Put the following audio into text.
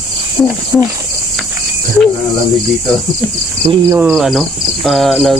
Parang lamig dito. Hindi yung ano,